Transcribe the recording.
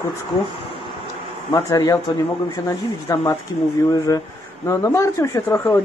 Kucku materiał, to nie mogłem się nadziwić. Tam matki mówiły, że no martwią się trochę o